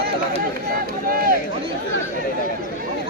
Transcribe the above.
সেটাই দেখাচ্ছে।